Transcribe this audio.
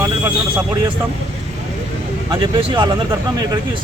100% support చేస్తాం అని చెప్పేసి వాళ్ళందరి తరఫున మేము ఇక్కడికి.